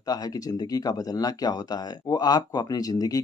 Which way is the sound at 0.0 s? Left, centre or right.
Left.